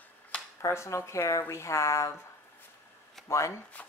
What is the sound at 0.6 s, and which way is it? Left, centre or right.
Speech, left.